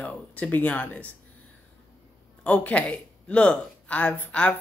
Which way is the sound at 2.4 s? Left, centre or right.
Centre.